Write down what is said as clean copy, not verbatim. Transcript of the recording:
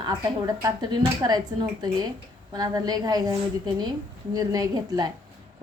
आता एवढ्या तातडीनं करायचं नव्हतं हे, पण आता लय घाईघाईमध्ये त्यांनी निर्णय घेतला आहे.